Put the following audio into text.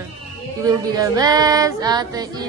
You will be the best ate.